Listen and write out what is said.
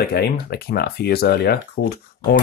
Game that came out a few years earlier called